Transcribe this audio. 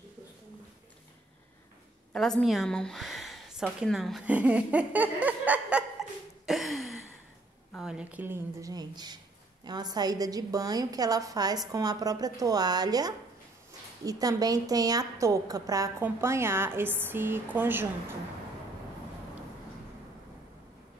Elas me amam, só que não. Olha que lindo, gente. É uma saída de banho que ela faz com a própria toalha e também tem a touca pra acompanhar esse conjunto.